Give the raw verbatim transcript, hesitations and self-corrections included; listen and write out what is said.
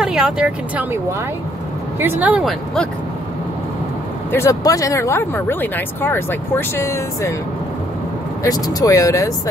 Anybody out there can tell me why? Here's another one. Look. There's a bunch, and there are a lot of them are really nice cars, like Porsches, and there's some Toyotas.